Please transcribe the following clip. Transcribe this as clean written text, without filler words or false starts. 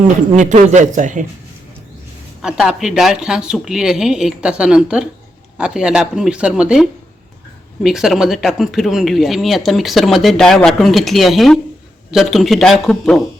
निथळू द्यायचं आहे. आता आपली डाळ छान सुकली आहे 1 तासानंतर. आता याला आपण मिक्सरमध्ये टाकून फिरवून घेऊया. मी आता मिक्सरमध्ये डाळ वाटून घेतली आहे. जर तुमची डाळ खूप